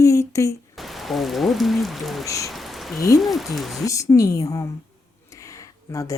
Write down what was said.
Йти холодний дощ, іноді зі снігом. На